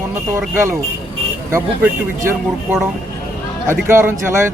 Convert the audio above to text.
ఉన్నత వర్గాలు డబ్బు పెట్టి విద్యను కొనుక్కోవడం, అధికారం.